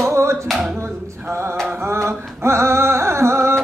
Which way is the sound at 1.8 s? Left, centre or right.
Right.